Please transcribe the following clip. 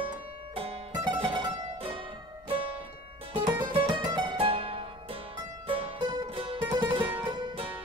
(no speech)